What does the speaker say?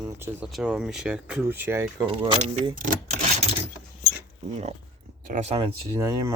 Czy zaczęło mi się kluć jajko u gołębi? No, teraz samiec siedzi na nim.